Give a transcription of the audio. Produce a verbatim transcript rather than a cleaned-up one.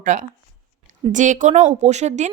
যে কোনো উপোসের দিন।